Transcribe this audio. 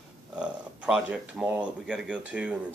A project tomorrow that we got to go to, and then